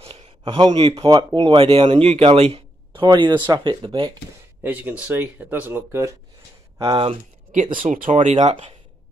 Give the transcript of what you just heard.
A whole new pipe all the way down, a new gully. Tidy this up at the back. As you can see, it doesn't look good. Get this all tidied up.